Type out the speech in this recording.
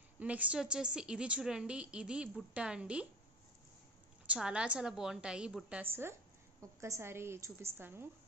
Next వచ్చేసి ఇది చూడండి, ఇది బుట్ట అండి. చాలా చాలా బాగుంటాయి బుట్టాస్. ఒక్కసారి చూపిస్తాను.